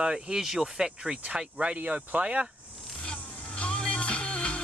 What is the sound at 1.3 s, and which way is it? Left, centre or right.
Speech, right.